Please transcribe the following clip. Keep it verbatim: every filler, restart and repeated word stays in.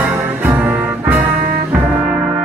(no speech)